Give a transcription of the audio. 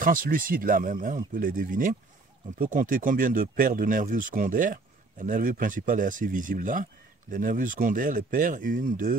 translucides là même, hein, on peut les deviner. On peut compter combien de paires de nervures secondaires. La nervure principale est assez visible là. Les nervures secondaires, les paires, 1, 2,